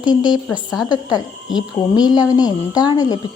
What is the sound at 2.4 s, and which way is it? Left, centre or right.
Speech, centre.